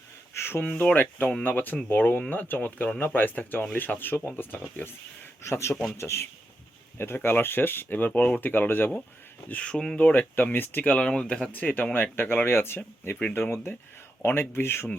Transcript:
সুন্দর একটা ওন্না পাচ্ছেন, বড় ওন্না, চমৎকার ওন্না। প্রাইস থাকছে অনলি 750 টাকা পিস, 750। এটার কালার শেষ, এবার পরবর্তী কালারে যাব। সুন্দর একটা মিষ্টি কালারের মধ্যে দেখাচ্ছে, এটা মনে হয় একটা কালারই আছে এই প্রিন্টের মধ্যে, অনেক বেশি সুন্দর।